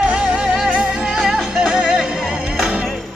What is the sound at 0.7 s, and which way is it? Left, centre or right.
Music, centre.